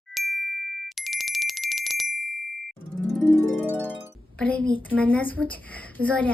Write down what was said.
Привіт, мене звуть Зоря.